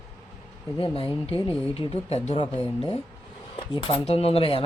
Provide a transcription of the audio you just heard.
ఇది 1982 పెద్ద రూపాయి అండి. ఈ 1980.